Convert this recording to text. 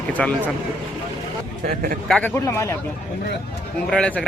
चालेल चालेल. काका, कुठला माल आहे आपला? उमराळ्याचा.